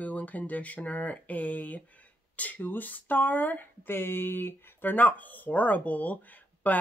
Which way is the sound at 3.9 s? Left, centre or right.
Left.